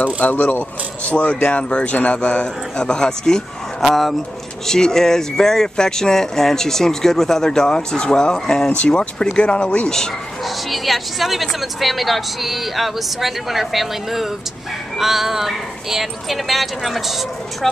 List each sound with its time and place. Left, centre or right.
0.0 s a woman's voice: left; by 10.0 s centre
10.4 s a woman's voice: centre